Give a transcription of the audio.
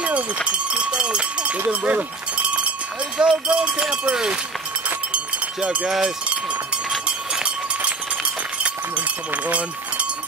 Go get him, brother. There you go, go campers. Good job, guys. And then someone run.